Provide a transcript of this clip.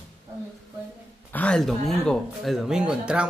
A mi escuela. Ah, el domingo. El domingo entramos.